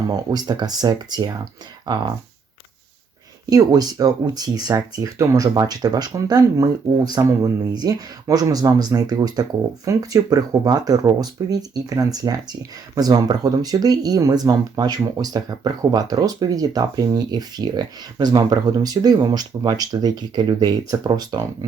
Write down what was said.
Ось така секція. І ось у цій секції, хто може бачити ваш контент, ми у самому низі можемо з вами знайти ось таку функцію "Приховати розповідь і трансляції". Ми з вами переходимо сюди, і ми з вами побачимо ось таке: "Приховати розповіді та прямі ефіри". Ми з вами переходимо сюди, ви можете побачити декілька людей. Це просто.